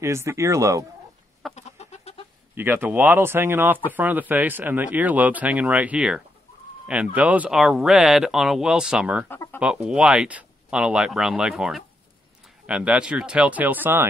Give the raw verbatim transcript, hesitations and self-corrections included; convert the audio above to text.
Is the earlobe. You got the wattles hanging off the front of the face and the earlobes hanging right here. And those are red on a Welsummer, but white on a light brown Leghorn. And that's your telltale sign.